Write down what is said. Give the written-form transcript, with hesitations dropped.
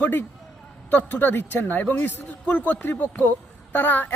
সঠিক তথ্যটা দিচ্ছেন না এবং স্কুল কর্তৃপক্ষ তারা।